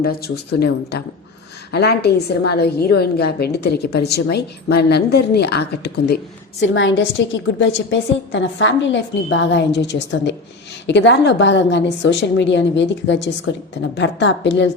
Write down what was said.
చూస్తూనే ఉంటాము. అలాంటి ఈ సినిమాలో హీరోయిన్గా వెండితెరకి పరిచయమై మనందరినీ ఆకట్టుకుంది. సినిమా ఇండస్ట్రీకి గుడ్ బై చెప్పేసి తన ఫ్యామిలీ లైఫ్ని బాగా ఎంజాయ్ చేస్తుంది. ఇక దానిలో భాగంగానే సోషల్ మీడియాని వేదికగా చేసుకుని తన భర్త, పిల్లలతో.